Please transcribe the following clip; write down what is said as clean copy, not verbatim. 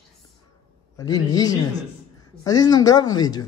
Alienígenas? Mas eles não gravam vídeo.